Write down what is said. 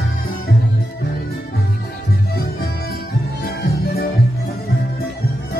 (no speech)